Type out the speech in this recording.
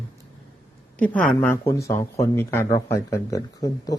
ที่ผ่านมาคุณสองคนมีการรอคอยกันเกิดขึ้นทุก